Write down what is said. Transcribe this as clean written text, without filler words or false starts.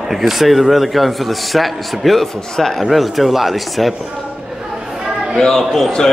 You can see they're really going for the set. It's a beautiful set. I really do like this table. We are bought.